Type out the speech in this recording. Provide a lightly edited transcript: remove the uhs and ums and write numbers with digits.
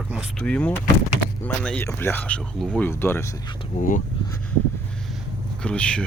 Ми стоїмо. У мене є. Бляха, ще головою вдарився, якщо так. Ого. Коротше.